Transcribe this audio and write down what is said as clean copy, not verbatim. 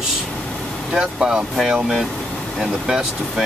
Death by impalement, and the best defense.